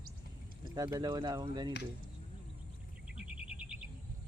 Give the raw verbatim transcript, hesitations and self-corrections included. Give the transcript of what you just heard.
Nakadalawa na akong ganito.